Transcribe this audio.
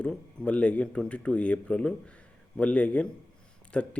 మళ్ళీ again 22 April, మళ్ళీ again 30.